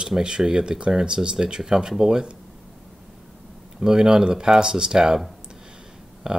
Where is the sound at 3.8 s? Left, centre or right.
Centre.